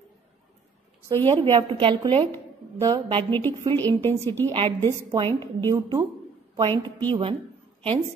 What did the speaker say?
So here we have to calculate the magnetic field intensity at this point due to point P1. Hence,